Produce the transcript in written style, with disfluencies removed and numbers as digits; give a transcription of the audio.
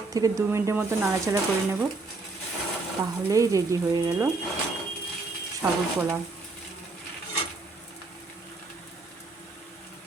থেকে 2 মিনিটের মতো নাড়াচাড়া করে নেব, তাহলেই রেডি হয়ে গেল সাবুর পোলাও।